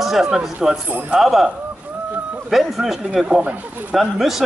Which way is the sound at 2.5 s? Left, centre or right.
Centre.